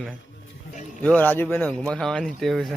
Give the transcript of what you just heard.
જો રાજુભાઈ ઊંઘમાં ખાવાની ટેવ છે.